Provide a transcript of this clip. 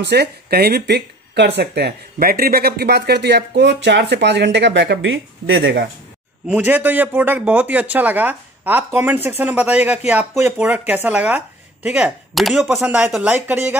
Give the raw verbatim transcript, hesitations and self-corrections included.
से कहीं भी पिक कर सकते हैं। बैटरी बैकअप की बात करें तो ये आपको चार से पांच घंटे का बैकअप भी दे देगा। मुझे तो ये प्रोडक्ट बहुत ही अच्छा लगा। आप कमेंट सेक्शन में बताइएगा कि आपको ये प्रोडक्ट कैसा लगा, ठीक है। वीडियो पसंद आए तो लाइक करिएगा।